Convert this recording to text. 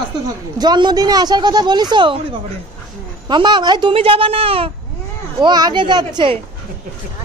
জন্মদিনে আসার কথা বলিছো মামা? এই তুমি যাবা না, ও আগে যাচ্ছে।